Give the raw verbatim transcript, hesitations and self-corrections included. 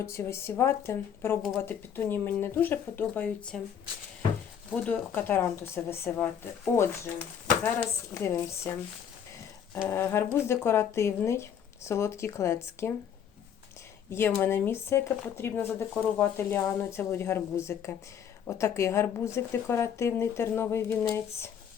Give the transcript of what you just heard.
Висівати, пробувати петунії мені не дуже подобаються. Буду катарантуси висівати. Отже, зараз дивимося. Гарбуз декоративний, солодкі клецькі. Є в мене місце, яке потрібно задекорувати ліану, це будуть гарбузики. Отакий гарбузик декоративний, терновий вінець.